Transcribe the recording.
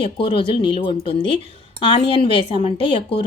ఎక్కువ రోజులు నిలువ ఉంటుంది. ఆనియన్ వేసామంటే ఎక్కువ.